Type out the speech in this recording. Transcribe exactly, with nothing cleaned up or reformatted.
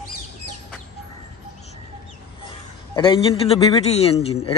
এটা ইঞ্জিন কিন্তু VVT engine. এটা।